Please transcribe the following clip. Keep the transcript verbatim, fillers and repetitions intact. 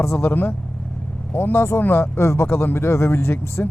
Arızalarını. Ondan sonra öv bakalım, bir de övebilecek misin?